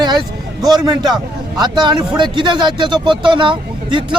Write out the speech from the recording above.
आयज गोवोरमेंटाक आतां आनी फुडें कितें जायत तेचो पत्तो ना. इतलो.